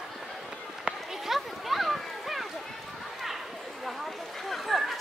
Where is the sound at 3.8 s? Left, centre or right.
Centre.